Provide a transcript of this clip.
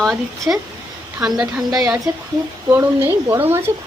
হাওয়া দিচ্ছে, ঠান্ডা ঠান্ডাই আছে, খুব গরম নেই, গরম আছে।